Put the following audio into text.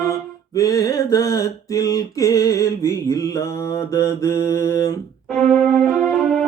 வேதத்தில் கேள்வி இல்லாதது.